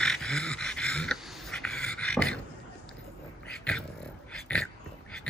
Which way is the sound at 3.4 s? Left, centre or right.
Centre.